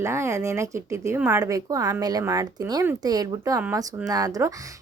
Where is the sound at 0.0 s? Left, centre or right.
Centre.